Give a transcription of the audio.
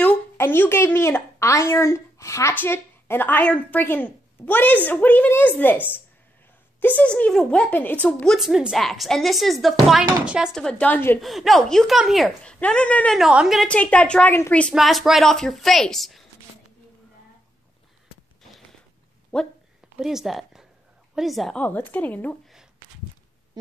And you gave me an iron hatchet, an iron freaking... What even is this? This isn't even a weapon, it's a woodsman's axe, and this is the final chest of a dungeon. No, you come here. No, no, no, no, no, I'm gonna take that dragon priest mask right off your face. What is that? What is that? Oh, that's getting annoying.